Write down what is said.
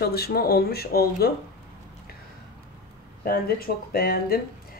Çalışma olmuş oldu. Ben de çok beğendim.